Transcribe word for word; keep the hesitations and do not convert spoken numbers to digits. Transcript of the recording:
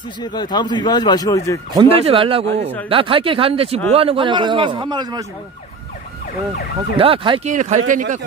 있으니까 다음부터 위반하지 마시고 이제 건들지 말라고. 나 갈 길 가는데 지금 뭐 하는 거냐고요. 반말하지 마시고, 반말하지 마시고. 나 갈 길 갈 테니까.